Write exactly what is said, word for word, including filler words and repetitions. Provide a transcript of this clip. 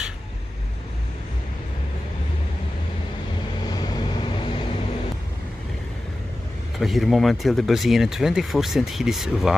Ik lig hier momenteel de bus eenentwintig voor Sint-Gillis.